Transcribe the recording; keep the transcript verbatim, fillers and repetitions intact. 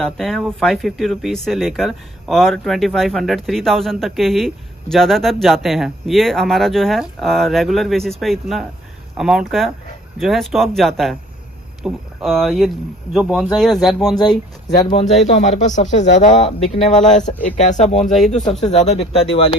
जाते हैं वो five fifty rupees से लेकर और twenty five hundred three thousand तक के ही ज़्यादातर जाते हैं। ये हमारा जो है रेगुलर बेसिस पे इतना अमाउंट का जो है स्टॉक जाता है। तो आ, ये जो बोनसाई है Z bonsai, Z bonsai तो हमारे पास सबसे ज़्यादा बिकने वाला एक ऐसा बोनसाई है जो सबसे ज़्यादा बिकता है दिवाली।